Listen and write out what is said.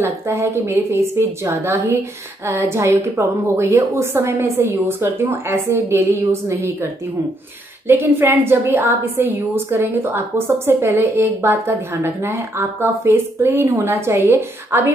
लगता है कि मेरे फेस पे ज़्यादा ही झाइयों की प्रॉब्लम हो गई है, उस समय मैं इसे यूज़ करती हूँ, ऐसे डेली यूज़ नहीं करती हूँ। लेकिन फ्रेंड्स, जब भी आप इसे यूज़ करेंगे तो आपको सबसे पहले एक बात का ध्यान रखना है, आपका फेस क्लीन होना चाहिए। अभी